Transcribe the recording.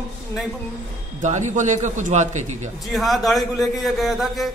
नहीं। दाढ़ी को लेकर कुछ बात कही थी क्या? जी हाँ, दाढ़ी को लेकर यह गया था कि।